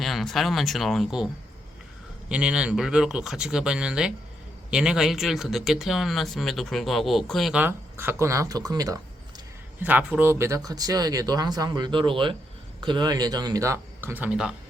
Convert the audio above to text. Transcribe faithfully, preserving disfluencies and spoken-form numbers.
그냥 사료만 준 어항이고, 얘네는 물벼룩도 같이 급여했는데 얘네가 일주일 더 늦게 태어났음에도 불구하고 크기가 같거나 더 큽니다. 그래서 앞으로 메다카 치어에게도 항상 물벼룩을 급여할 예정입니다. 감사합니다.